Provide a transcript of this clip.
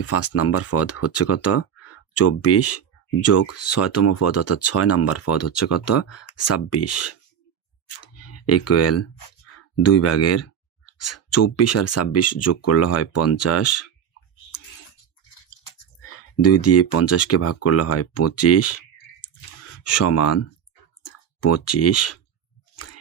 5 number পদ হচ্ছে কত? 24 যোগ 6তম পদ অর্থাৎ 6 নাম্বার পদ হচ্ছে কত? 26 ইকুয়াল 2 ভাগের 24 আর 26 যোগ করলে হয় 50, 2 দিয়ে 50কে ভাগ করলে হয় 25 সমান 25।